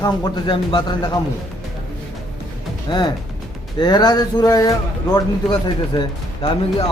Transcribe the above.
কাম করতেছে, আমি বাতরান দেখামু। হ্যাঁ, এরা যে চুরাই রড নিতে চাইতেছে, তা আমি।